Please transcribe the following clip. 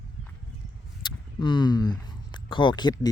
ข้อคิด